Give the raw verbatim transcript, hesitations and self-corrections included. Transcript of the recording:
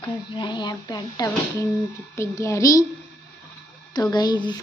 कर रहे हैं यहाँ पे आटा पकड़ने की तैयारी। तो गाइस।